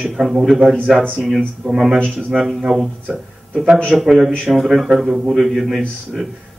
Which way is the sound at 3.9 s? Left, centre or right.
Right.